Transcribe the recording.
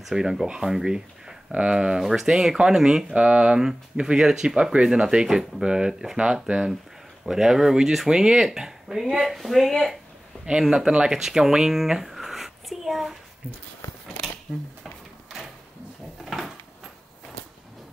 So we don't go hungry. We're staying economy. If we get a cheap upgrade, then I'll take it. But if not, then whatever. We just wing it. Wing it, wing it. Ain't nothing like a chicken wing. See ya. Okay.